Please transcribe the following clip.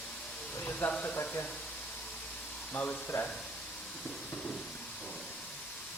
To jest zawsze takie mały stres.